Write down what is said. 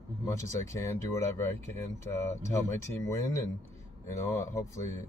Much as I can, do whatever I can to help my team win, and hopefully.